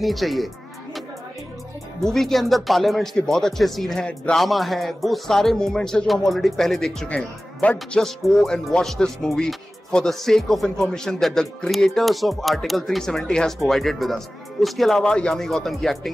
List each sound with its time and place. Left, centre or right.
0.0 s speech: centre
2.0 s speech: centre
7.6 s a man's voice: centre